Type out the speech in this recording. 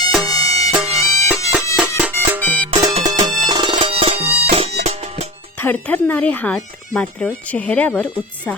थरथरणारे हात, मात्र चेहऱ्यावर उत्साह.